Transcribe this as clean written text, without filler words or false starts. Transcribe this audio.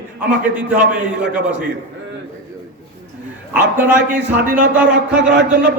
আমাকে দিতে হবে এই এলাকাবাসীর। আপনারা কি স্বাধীনতা রক্ষা করার জন্য?